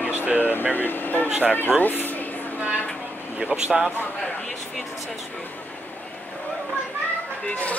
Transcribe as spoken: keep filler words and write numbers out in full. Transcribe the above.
Is de Mariposa Grove, die hierop staat. Die is vier tot zes uur. Deze is